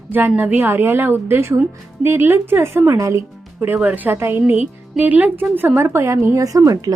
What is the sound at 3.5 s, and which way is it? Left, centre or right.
A woman's voice, right.